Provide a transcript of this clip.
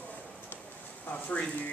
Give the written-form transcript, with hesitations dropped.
Fareed, you